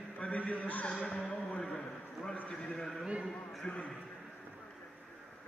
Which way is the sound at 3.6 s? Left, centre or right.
Left.